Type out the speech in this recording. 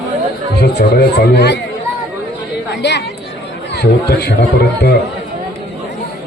अशा चढाया चालू आहे. शेवटच्या क्षणापर्यंत.